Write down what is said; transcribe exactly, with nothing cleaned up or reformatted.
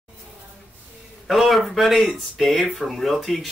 Hello everybody, it's Dave from Realty.